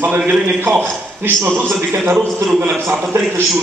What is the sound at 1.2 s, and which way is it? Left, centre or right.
Speech, right.